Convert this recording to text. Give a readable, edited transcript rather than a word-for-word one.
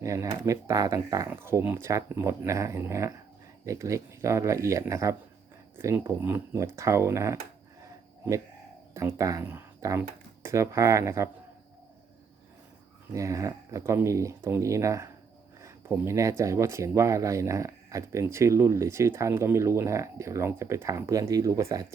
เนี่ยนะฮะเม็ดตาต่างๆ คมชัดหมดนะฮะเห็นไหมฮะเล็กๆนี่ก็ละเอียดนะครับ เส้นผมหนวดเครานะฮะ เม็ดต่างๆ ตามเสื้อผ้านะครับ เนี่ยฮะแล้วก็มีตรงนี้นะ ผมไม่แน่ใจว่าเขียนว่าอะไรนะฮะอาจจะเป็นชื่อรุ่นหรือชื่อท่านก็ไม่รู้นะฮะเดี๋ยวลองจะไปถามเพื่อนที่รู้ภาษา